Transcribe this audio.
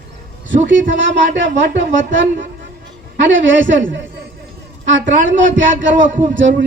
સુખી થવા માટે વટ, વતન અને વ્યસન, આ ત્રણનો ત્યાગ કરવો ખૂબ જરૂરી.